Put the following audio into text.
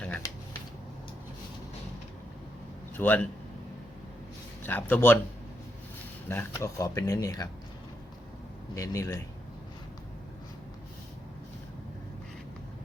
งั้น ส่วน สามตัวบน นะก็ขอเป็นเน้นนี่ครับ เน้นนี่เลย